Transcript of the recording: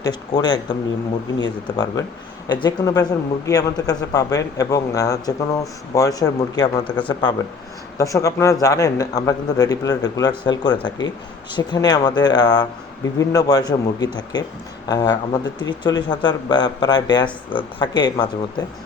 Test করে একদম মুরগি নিয়ে যেতে পারবেন। যে কোনো ব্যাচের মুরগি আমাদের কাছে পাবেন এবং যে কোনো বয়সের মুরগি আমাদের কাছে পাবেন। দর্শক, আপনারা জানেন আমরা কিন্তু ready plate regular sell করে থাকি। সেখানে আমাদের বিভিন্ন বয়সের মুরগি থাকে। আমাদের 30-40 হাজার প্রায় ব্যাচ থাকে মাঝে মধ্যে।